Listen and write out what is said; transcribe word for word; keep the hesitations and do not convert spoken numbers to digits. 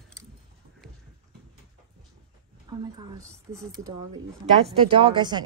Oh my gosh, this is the dog that you sent me a picture That's the dog I of. sent.